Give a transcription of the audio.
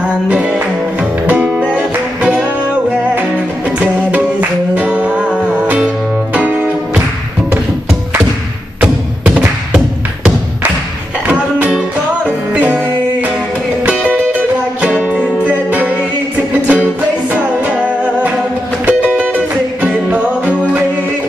I never worry, that is a lie. I don't wanna feel like I did that day. Take me to the place I love. Take me all the way.